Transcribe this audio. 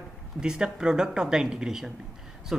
This is the product of the integration. So